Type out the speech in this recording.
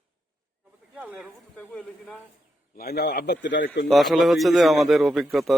তো আসলে হচ্ছে যে আমাদের অভিজ্ঞতা।